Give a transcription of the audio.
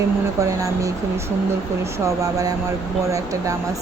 মনে করেন আমি খুবই সুন্দর করে সব, আবার আমার বড় একটা ড্রাম আছে।